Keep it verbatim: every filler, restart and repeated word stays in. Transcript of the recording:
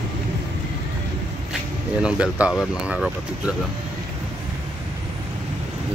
Yan ang bell tower ng Jaro Cathedral. Oh.